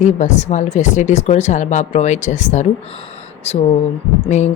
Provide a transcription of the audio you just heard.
Bus వాళ్ళ facilities కూడా చాలా బాగా ప్రొవైడ్ చేస్తారు. సో మేము.